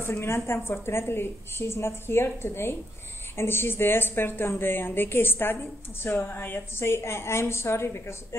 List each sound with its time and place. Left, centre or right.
0.0 s a woman's voice: left